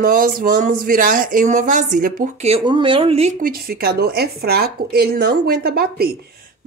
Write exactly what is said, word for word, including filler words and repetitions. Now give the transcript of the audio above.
Nós vamos virar em uma vasilha, porque o meu liquidificador é fraco, ele não aguenta bater.